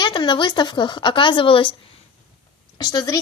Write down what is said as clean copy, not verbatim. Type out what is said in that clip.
Этом на выставках оказывалось, что зрители.